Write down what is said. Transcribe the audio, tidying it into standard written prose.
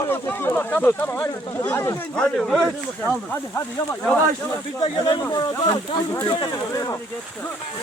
Tamam, hadi. Hadi, hadi yavaş. Yavaş. Biz de gelelim orada.